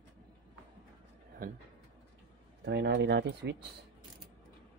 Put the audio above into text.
Ayan. Try na ulit natin switch.